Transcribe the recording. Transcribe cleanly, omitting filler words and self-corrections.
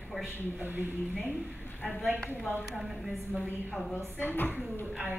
Portion of the evening. I'd like to welcome Ms. Malliha Wilson, who I